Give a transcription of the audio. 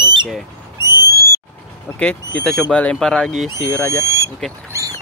Oke. Oke, kita coba lempar lagi si Raja. Oke.